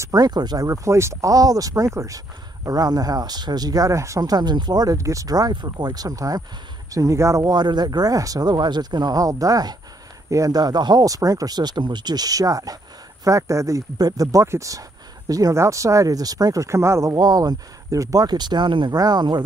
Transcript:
Sprinklers. I replaced all the sprinklers around the house because you gotta, sometimes in Florida it gets dry for quite some time, so you gotta water that grass, otherwise it's gonna all die. And the whole sprinkler system was just shot. In fact, the buckets, you know, the outside of the sprinklers come out of the wall, and there's buckets down in the ground where